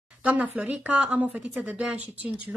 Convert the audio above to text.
Doamna Florica, am o fetiță de 2 ani și 5 luni.